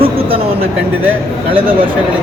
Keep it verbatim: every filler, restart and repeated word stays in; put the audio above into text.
ಚುರುಕುತನವನ್ನು ಕಂಡಿದೆ ಕಳೆದ ವರ್ಷಗಳಿಗೆ.